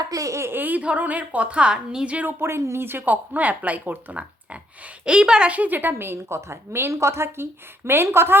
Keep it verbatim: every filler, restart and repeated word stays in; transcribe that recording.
থাকলে এই ধরনের কথা নিজের ওপরে নিজে কখনো অ্যাপ্লাই করতো না। হ্যাঁ, এইবার আসি যেটা মেন কথা। মেন কথা কি? মেন কথা।